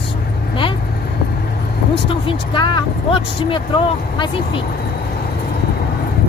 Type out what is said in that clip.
Né? Uns estão vindo de carro, outros de metrô, mas enfim.